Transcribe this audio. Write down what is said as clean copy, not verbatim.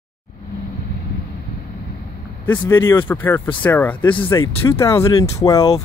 This video is prepared for Sarah. This is a 2012